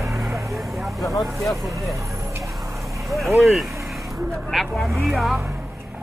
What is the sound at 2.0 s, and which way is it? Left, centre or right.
Vehicle, right.